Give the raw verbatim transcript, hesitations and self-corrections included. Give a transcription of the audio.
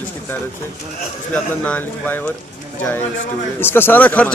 की तरफ से उसमें अपना नाम लिखवाए और जाए। इसका सारा खर्चा।